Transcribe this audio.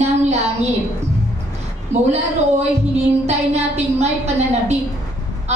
Ng langit. Mula roo'y hinihintay nating may pananabik.